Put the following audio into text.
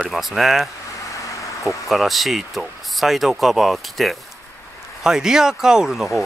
ありますね。こっからシート、サイドカバー来て、はい、リアカウルの方。